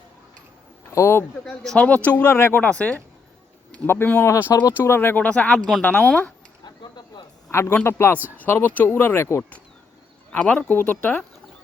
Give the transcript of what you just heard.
ও সর্বোচ্চ উড়ার রেকর্ড আছে বাপ্পি মামার বাসার, সর্বোচ্চ উড়ার রেকর্ড আছে 8 ঘন্টা না মামা? 8 ঘন্টা প্লাস সর্বোচ্চ উড়ার রেকর্ড। আবার কবুতরটা।